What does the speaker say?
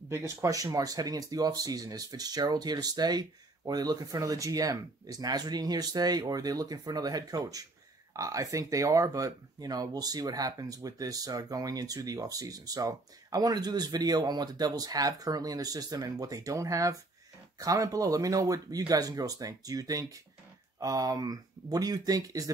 Biggest question marks heading into the offseason. Is Fitzgerald here to stay, or are they looking for another GM? Is Nasreddine here to stay, or are they looking for another head coach? I think they are, but, you know, we'll see what happens with this going into the offseason. So I wanted to do this video on what the Devils have currently in their system and what they don't have. Comment below. Let me know what you guys and girls think. Do you think, what do you think is the